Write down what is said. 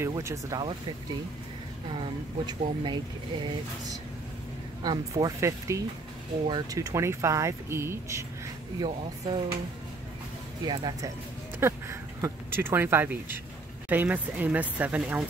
Which is $1.50, which will make it $4.50 or $2.25 each. You'll also, yeah, that's it. $2.25 each. Famous Amos 7-ounce.